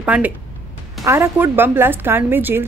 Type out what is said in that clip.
Pandey. Arakot bomb blast कांड में jail.